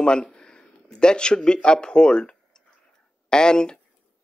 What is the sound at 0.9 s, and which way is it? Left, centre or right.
Speech, centre.